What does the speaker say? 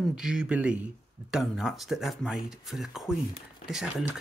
Jubilee donuts that they've made for the Queen. Let's have a look.